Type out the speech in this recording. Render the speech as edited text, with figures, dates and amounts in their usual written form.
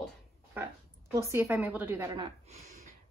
But we'll see if I'm able to do that or not.